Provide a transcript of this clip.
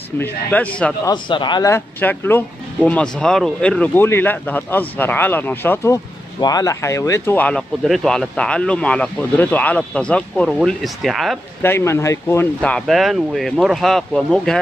مش بس هتأثر على شكله ومظهره الرجولي، لا ده هتأثر على نشاطه وعلى حيويته وعلى قدرته على التعلم وعلى قدرته على التذكر والاستيعاب. دايما هيكون تعبان ومرهق ومجهد.